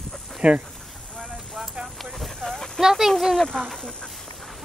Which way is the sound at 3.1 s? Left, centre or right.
Centre.